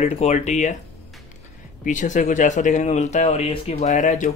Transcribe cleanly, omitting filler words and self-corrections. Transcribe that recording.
Quality है। पीछे से कुछ ऐसा देखने को मिलता है। और ये इसकी वायर है जो।